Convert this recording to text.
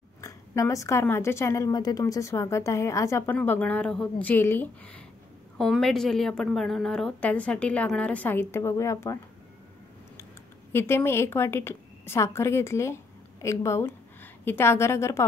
नमस्कार, माझ्या चॅनलमध्ये तुमचं स्वागत आहे. आज आपण बघणार आहोत jelly, homemade jelly आपण बनवणार आहोत. त्याच्यासाठी लागणारं साहित्य बघूया आपण. इथे मी एक वाटी साखर घेतले, एक बाऊल. इथे आगर आगर.